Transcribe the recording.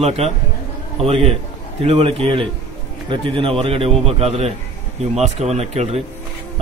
ಮೂಲಕ ಅವರಿಗೆ ತಿಳುವಳಿಕೆ ಹೇಳಿ, ಪ್ರತಿದಿನ ಹೊರಗಡೆ ಹೋಗಬೇಕಾದ್ರೆ ನೀವು ಮಾಸ್ಕವನ್ನು ಕೇಳ್ರಿ.